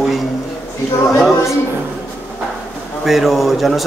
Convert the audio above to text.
Muy, muy relajados, pero ya nos